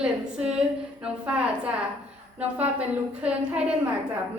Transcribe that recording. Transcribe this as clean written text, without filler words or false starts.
เล่นชื่อน้องฟ้าจ้ะน้องฟ้าเป็นลูกครึ่งไทยเดนมาร์กจ้ะ